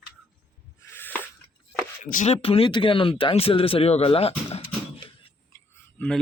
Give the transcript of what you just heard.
Actually ಪುನೀತ್ಗೆ ನಾನೊಂದು thanks ಹೇಳಿದ್ರೆ ಸರಿ ಹೋಗಲ್ಲ.